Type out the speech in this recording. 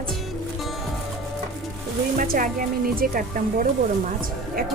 রুই মাছ আগে আমি নিজে কাটতাম, বড় বড় মাছ। এখন।